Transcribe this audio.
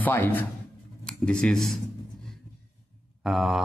5, this is